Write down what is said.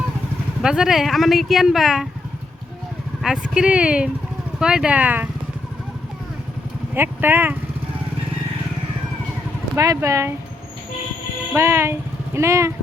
বাজারে আমার নাকি কি আনবা? আইসক্রিম। কয়টা? একটা। Bye bye bye Inaya.